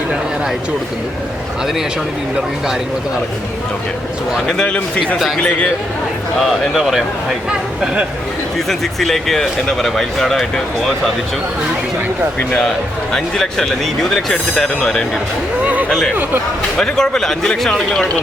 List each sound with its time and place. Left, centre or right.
4.6 s speech: centre
6.4 s speech: centre
8.5 s speech: centre
12.5 s speech: centre
15.6 s a sound: right
16.7 s speech: centre